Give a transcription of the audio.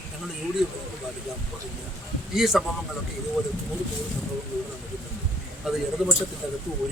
ഞങ്ങൾ UDF ബാധിക്കാൻ പോകുന്നില്ല. ഈ സംഭവങ്ങളൊക്കെ ഇതുപോലെ നൂറ് നൂറ് സംഭവങ്ങൾ ഇവിടെ നടക്കുന്നുണ്ട്. അത് ഇടതുപക്ഷത്തിന്റെ അകത്ത്.